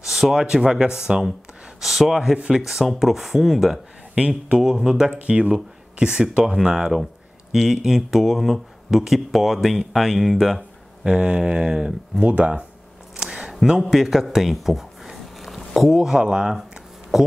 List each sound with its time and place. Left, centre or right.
0.0 s speech: centre
1.8 s speech: centre
2.3 s speech: right
2.6 s speech: centre
5.2 s speech: right
5.5 s speech: centre
11.1 s speech: right
13.1 s a sound: right
13.9 s a sound: centre
16.0 s speech: centre
17.1 s speech: centre